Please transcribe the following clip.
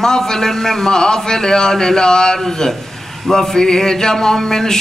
محفل من محافل أهل الأرض، وفيه جمع من۔